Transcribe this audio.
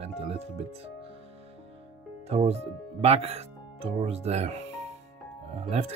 And a little bit towards back towards the left.